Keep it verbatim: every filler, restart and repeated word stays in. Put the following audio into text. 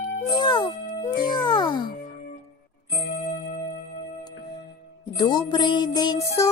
Няв, няв. Добрий день.